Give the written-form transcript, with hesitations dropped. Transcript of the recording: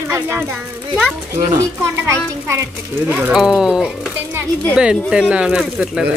യൂണിക്കോണിന്റെ writing pad എടുത്തിട്ടുണ്ട്. ഓ, ബെൻടെൻ ആണ് എടുത്തിട്ടുള്ളത്.